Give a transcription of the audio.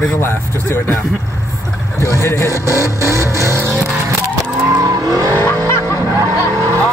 Even laugh. Just do it now. Do it. Hit it, hit it.